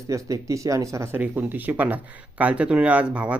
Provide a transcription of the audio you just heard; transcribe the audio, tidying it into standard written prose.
जास्तीत जास्त 3100 आणि सरासरी 2950. कालच्या तुलनेत आज भावात.